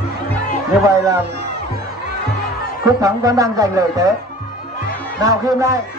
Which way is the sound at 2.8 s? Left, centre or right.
Centre.